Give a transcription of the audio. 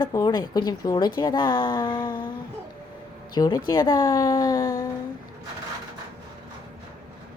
కూడా కొంచెం చూడొచ్చు కదా, చూడొచ్చు కదా.